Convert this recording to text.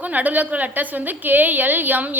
நடுவில் இருக்கிற லெட்டர்ஸ் வந்து K, L, M.